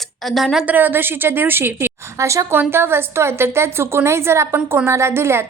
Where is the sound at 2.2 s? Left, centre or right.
Right.